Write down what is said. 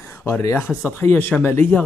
والرياح السطحية شمالية.